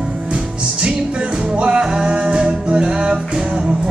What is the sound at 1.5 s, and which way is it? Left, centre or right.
Music, right.